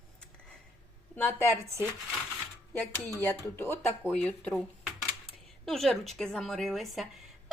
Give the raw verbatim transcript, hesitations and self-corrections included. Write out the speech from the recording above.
На терці, який я тут, отакою тру. Ну, вже ручки заморилися.